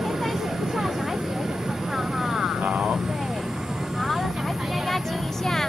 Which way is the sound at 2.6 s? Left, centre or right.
Right.